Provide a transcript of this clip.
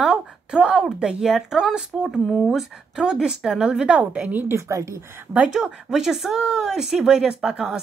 Now, throughout the year, transport moves through this tunnel without any difficulty. بچو، وۄنۍ چھِ سٲرسٕے ؤریَس پکان۔